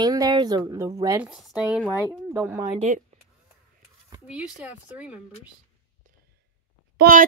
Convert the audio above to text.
There, the red stain, right? Don't mind it. We used to have 3 members. But